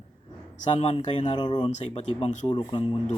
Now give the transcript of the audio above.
Saan man kayo naroon sa iba't ibang sulok ng mundo.